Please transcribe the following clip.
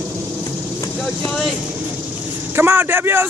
Go, Joey. Come on, W.